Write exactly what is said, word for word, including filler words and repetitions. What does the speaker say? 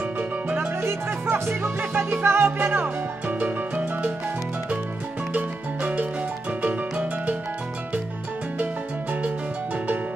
On applaudit très fort, s'il vous plaît, Fadi Farah au piano.